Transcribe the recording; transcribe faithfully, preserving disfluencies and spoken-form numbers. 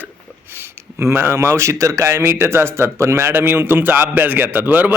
मा- मावशी तर कायम इथंच असतात, पण मॅडम येऊन तुमचा अभ्यास घेतात, बरोबर.